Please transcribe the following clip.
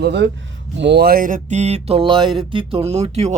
3990.